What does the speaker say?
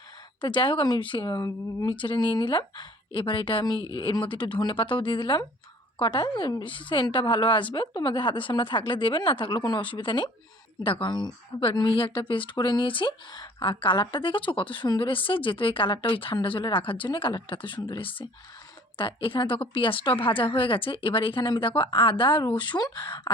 তো যাই হোক, আমি মিক্সচারে নিয়ে নিলাম। এবার এটা আমি এর মধ্যে একটু ধনে পাতাও দিয়ে দিলাম কটা, সেন্টটা ভালো আসবে। তোমাদের হাতের সামনে থাকলে দেবেন, না থাকলেও কোনো অসুবিধা নেই। দেখো আমি খুব মিহি একটা পেস্ট করে নিয়েছি। আর কালারটা দেখেছো কত সুন্দর এসছে, যেহেতু এই কালারটা ওই ঠান্ডা জলে রাখার জন্য কালারটা এত সুন্দর এসছে। তা এখানে দেখো পেঁয়াজটাও ভাজা হয়ে গেছে। এবার এখানে আমি দেখো আদা রসুন।